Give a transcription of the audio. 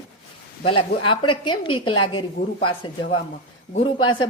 ભલા આપણે કેમ બીક લાગે ગુરુ પાસે જવામાં? ગુરુ પાસે.